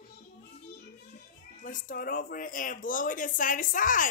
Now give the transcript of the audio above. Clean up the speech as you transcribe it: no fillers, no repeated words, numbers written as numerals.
Let's start over and blow it inside to side.